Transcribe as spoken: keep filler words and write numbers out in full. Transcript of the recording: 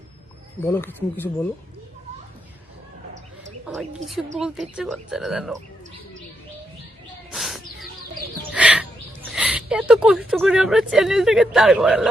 বলো কি, তুমি কিছু বলো। আমার কিছু বলতে ইচ্ছে করছে না জানো। এত কষ্ট করে আমরা চ্যানেলটাকে দাঁড় করালাম।